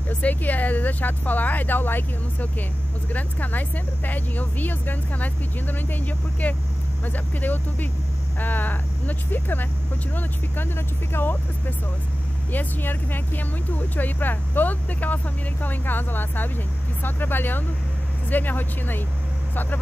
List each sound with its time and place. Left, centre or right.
0.1 s speech: left